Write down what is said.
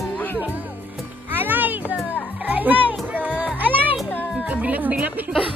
Alay ko! Alay ko! Alay ko! Kabilap-bilap.